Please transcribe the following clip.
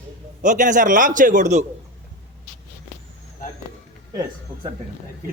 ఓకేనా sir? Lock చేయకూడదు. Yes, ఒకసారి.